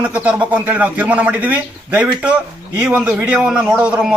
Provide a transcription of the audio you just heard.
ತರಬೇಕು ಅಂತೇಳಿ ನಾವು ತೀರ್ಮಾನ ಮಾಡಿದೀವಿ. ದಯವಿಟ್ಟು ಈ ಒಂದು ವಿಡಿಯೋವನ್ನು ನೋಡೋದ್ರ.